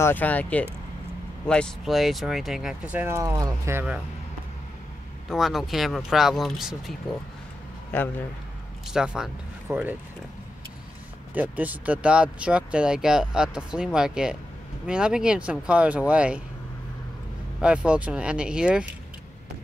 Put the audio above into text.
Not trying to get license plates or anything, because I don't want no camera. Don't want no camera problems with people having their stuff on recorded. Yep, this is the Dodge truck that I got at the flea market. I mean, I've been getting some cars away. Alright, folks, I'm going to end it here.